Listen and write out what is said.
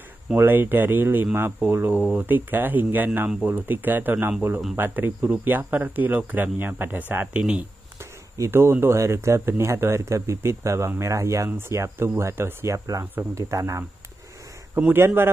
mulai dari 53 hingga 63 atau 64 ribu rupiah per kilogramnya pada saat ini. Itu untuk harga benih atau harga bibit bawang merah yang siap tumbuh atau siap langsung ditanam. Kemudian para